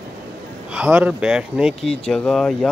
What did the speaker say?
हर बैठने की जगह या।